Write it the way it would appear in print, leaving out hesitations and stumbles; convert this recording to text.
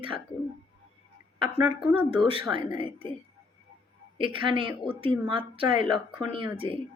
থাকুন, আপনার কোনো দোষ হয় না এতে। এখানে অতি মাত্রায় লক্ষণীয় যে।